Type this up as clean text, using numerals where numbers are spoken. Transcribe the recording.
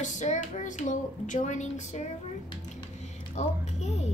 Servers, joining server. Okay.